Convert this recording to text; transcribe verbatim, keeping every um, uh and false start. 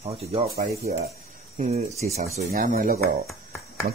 เขาจะย่อไปเพื่อคือสีสันสวยงามแล้วก็ บาง